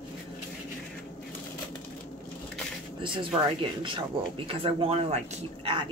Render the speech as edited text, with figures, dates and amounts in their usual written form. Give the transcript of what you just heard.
This is where I get in trouble because I want to like keep adding.